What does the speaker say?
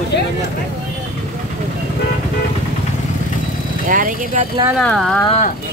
యారికి పెద్దనానా?